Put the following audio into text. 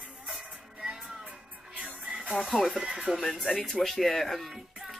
Oh, I can't wait for the performance. I need to watch the